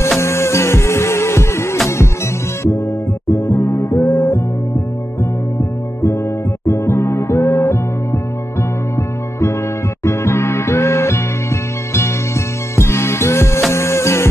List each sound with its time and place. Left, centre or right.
0.2 s music: left
3.3 s music: left
5.6 s music: left
10.0 s music: left